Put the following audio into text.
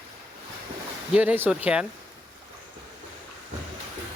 ยืดให้สุดแขน